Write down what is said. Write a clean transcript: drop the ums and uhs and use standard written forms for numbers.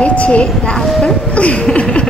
Cik, nak apa?